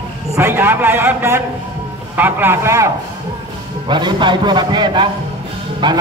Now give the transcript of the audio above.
สยามไลออนแดน ปักหลักแล้ว วันนี้ไปทั่วประเทศนะ